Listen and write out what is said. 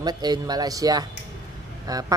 Made in Malaysia.